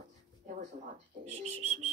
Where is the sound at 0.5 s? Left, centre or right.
Right.